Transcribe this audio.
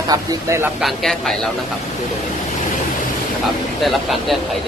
ครับได้รับการแก้ไขแล้วนะครับคือตรงนี้ นะครับได้รับการแก้ไข